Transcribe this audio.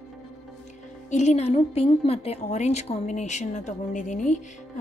ಇಲ್ಲಿ ನಾನು ಪಿಂಕ್ ಮತ್ತು ಆರೆಂಜ್ ಕಾಂಬಿನೇಷನ್ನ ತೊಗೊಂಡಿದ್ದೀನಿ.